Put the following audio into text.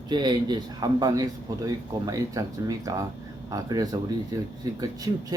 이제 한방 엑스포도 있고 막 이렇지 않습니까? 그래서 우리 지금 침체.